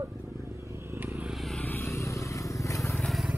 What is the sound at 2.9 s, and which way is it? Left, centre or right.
Vehicle, centre.